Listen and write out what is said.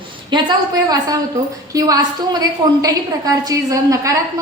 याचा उपयोग असा होतो की वास्तूमध्ये कोणत्याही प्रकारची जर नकारात्मक